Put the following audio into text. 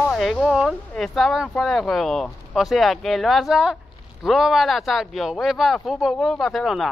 El gol estaba en fuera de juego. O sea que el Barça roba la Champions. UEFA Fútbol Club Barcelona.